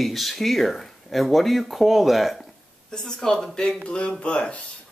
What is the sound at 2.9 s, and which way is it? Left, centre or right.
Speech, centre.